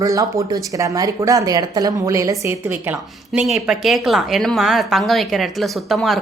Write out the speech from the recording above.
பொருள்லாம் போட்டு வச்சுக்கிற மாதிரி கூட அந்த இடத்துல மூலையில் சேர்த்து வைக்கலாம். நீங்கள் இப்போ கேட்கலாம், என்னம்மா தங்கம் வைக்கிற இடத்துல சுத்தமாக